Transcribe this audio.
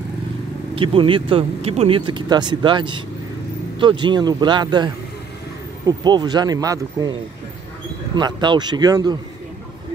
Que bonita que tá a cidade, todinha nublada, o povo já animado com o Natal chegando.